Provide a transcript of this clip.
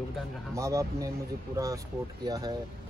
योगदान रहा? माँ बाप ने मुझे पूरा सपोर्ट किया है।